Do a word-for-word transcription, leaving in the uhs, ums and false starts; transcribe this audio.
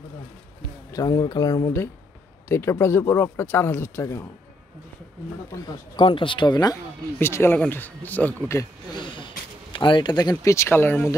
এটা আঙ্গুর কালারের মধ্যে। তো এটার প্রাইস পড়বে আপনার চার হাজার টাকা। কন্ট্রাস্ট হবে না, মিষ্টি কালার কন্ট্রাস্ট, ওকে। আর এটা দেখেন পিচ কালারের মধ্যে।